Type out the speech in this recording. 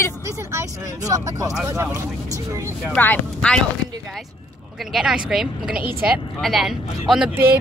There's an ice cream shop across the road. Right, I know what we're gonna do, guys. We're gonna get an ice cream, we're gonna eat it, and then on the baby.